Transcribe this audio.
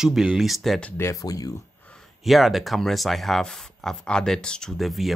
Should be listed there for you. Here are the cameras I've added to the